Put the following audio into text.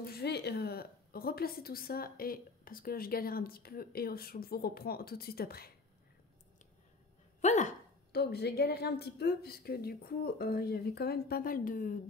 Je vais replacer tout ça et parce que là je galère un petit peu et je vous reprends tout de suite après. Voilà, donc j'ai galéré un petit peu puisque du coup il y avait quand même pas mal de